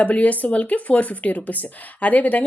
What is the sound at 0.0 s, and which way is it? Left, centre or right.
A woman's voice, left.